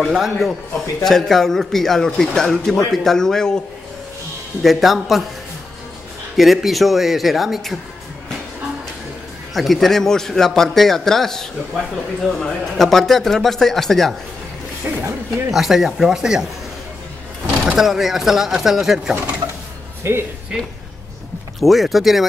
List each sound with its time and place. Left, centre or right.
0.0 s a man's voice: centre
4.6 s a man's voice: centre
6.3 s a man's voice: centre
9.5 s a man's voice: centre
15.0 s a sound: right
15.5 s a man's voice: centre
17.6 s a man's voice: centre
20.0 s speech: right
21.5 s a man's voice: centre